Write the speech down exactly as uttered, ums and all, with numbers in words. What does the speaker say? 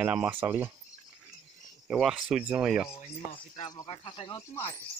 Na massa ali. É o açudezão aí, ó. O animal se trava, vai caçar igual tomate.